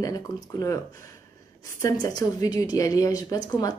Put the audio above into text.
انكم تكونوا استمتعتوا بالفيديو ديالي، عجبتكم.